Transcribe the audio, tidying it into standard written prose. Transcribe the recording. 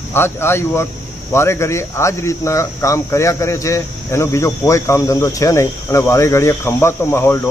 આ યુવક વારે ઘડીએ આ જ રીતના કામ કર્યા કરે છે, એનો બીજો કોઈ કામ ધંધો છે નહીં અને વારે ઘડીએ ખંભાતનો માહોલ.